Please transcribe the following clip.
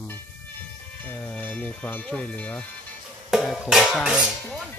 มีความช่วยเหลือ โครงสร้าง